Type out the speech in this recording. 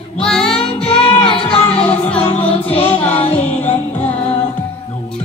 One day as long as come, we'll take our leave and go.